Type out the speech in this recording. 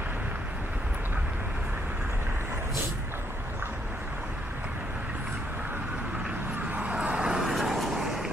(no speech)